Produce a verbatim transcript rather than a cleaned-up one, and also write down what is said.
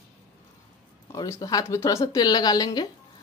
और इसको हाथ में थोड़ा सा तेल लगा लेंगे।